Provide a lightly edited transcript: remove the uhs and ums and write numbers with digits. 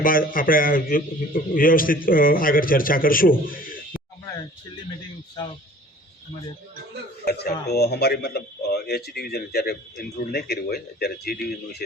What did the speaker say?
બાદ આપણે આ વ્યવસ્થિત આગળ ચર્ચા કરશું. હમણાં છેલ્લી મિટિંગ સાહેબ તમારી હતી. અચ્છા, તો અમારી મતલબ એચ ડિવિઝન અત્યારે ઇન્ક્લુડ નહીં કર્યું હોય, અત્યારે જી ડિવિઝન છે.